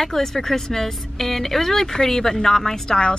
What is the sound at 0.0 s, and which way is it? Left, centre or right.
Speech, centre.